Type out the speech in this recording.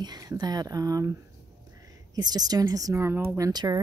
That he's just doing his normal winter.